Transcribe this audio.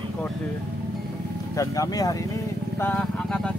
Kode. Dan kami hari ini kita angkat.